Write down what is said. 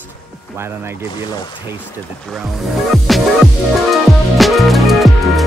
Why don't I give you a little taste of the drone?